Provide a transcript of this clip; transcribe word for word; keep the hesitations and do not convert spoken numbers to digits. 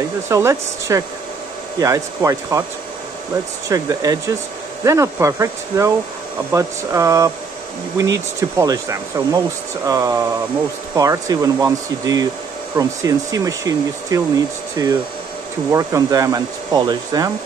So let's check. Yeah, it's quite hot. Let's check the edges. They're not perfect though, but uh, we need to polish them. So most, uh, most parts, even once you do from C N C machine, you still need to, to work on them and polish them.